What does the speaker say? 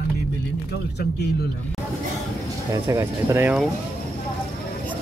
Bibilin, ikaw isang kilo lang. Ayan siya guys, ito na yung